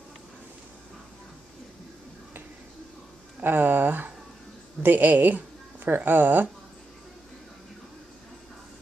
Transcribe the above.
The A for.